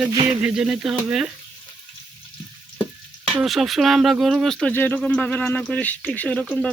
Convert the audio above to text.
দিয়ে ভেজে নিতে হবে। তো সবসময় আমরা গরু গোস্ত যেরকমভাবে রান্না করি ঠিক সেরকমভাবে।